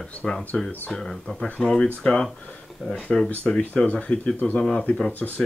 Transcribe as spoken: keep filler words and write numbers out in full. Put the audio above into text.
Stránce věci. Ta technologická, kterou byste vy chtěl zachytit, to znamená ty procesy.